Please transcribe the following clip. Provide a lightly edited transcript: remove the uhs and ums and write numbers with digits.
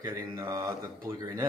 Getting the Bluegreen.